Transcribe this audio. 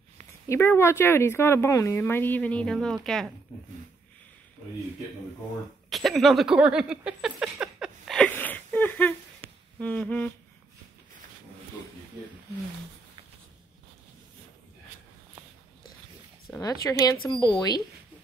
You better watch out. He's got a bone. He might even eat a little cat. Well, he's getting on the corn. Getting on the corn. Mm-hmm. So that's your handsome boy.